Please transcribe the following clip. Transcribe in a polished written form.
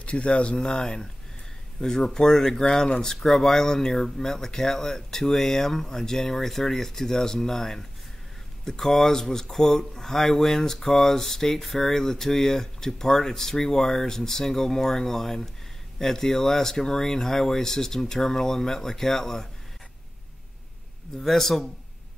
2009. It was reported aground on Scrub Island near Metlakatla at 2 a.m. on January 30th, 2009. The cause was, quote, high winds caused State Ferry Lituya to part its three wires and single mooring line at the Alaska Marine Highway System Terminal in Metlakatla. The vessel